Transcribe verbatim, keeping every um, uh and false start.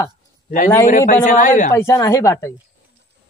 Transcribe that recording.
लाइनी लाइनी पैसा नहीं बा। पैसा नहीं बाटे।